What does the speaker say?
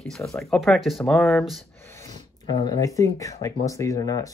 So I was like, I'll practice some arms. And I think like most of these are not